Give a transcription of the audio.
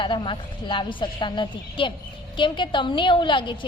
સારા marks લાવી શકતા નથી. કેમ? કેમ કે તમને એવું લાગે છે.